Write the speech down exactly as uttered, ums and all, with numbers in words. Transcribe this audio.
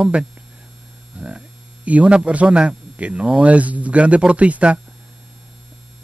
Rompen. Y una persona que no es gran deportista,